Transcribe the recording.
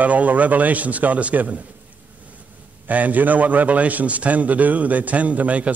All the revelations God has given him. And you know what revelations tend to do? They tend to make us